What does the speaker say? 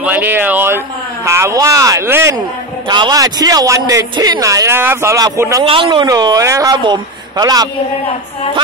วันนี้ ถามว่าเล่นถามว่าเที่ยววันเด็กที่ไหนนะครับสำหรับคุณน้องๆหนูๆนะครับผมสำหรับ